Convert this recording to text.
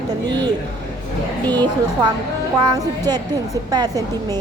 ตาลี D คือความกว้าง 17 ถึง 18 เซนติเม